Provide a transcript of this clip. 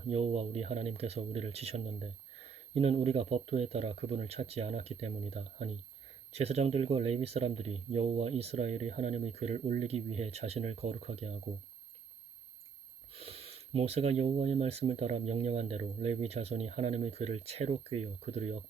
여호와 우리 하나님께서 우리를 치셨는데 이는 우리가 법도에 따라 그분을 찾지 않았기 때문이다 하니 제사장들과 레위 사람들이 여호와 이스라엘의 하나님의 궤를 올리기 위해 자신을 거룩하게 하고 모세가 여호와의 말씀을 따라 명령한 대로 레위 자손이 하나님의 궤를 채로 꿰어 그들의 어깨.